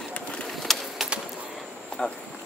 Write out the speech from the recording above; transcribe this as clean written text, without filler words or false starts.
Okay.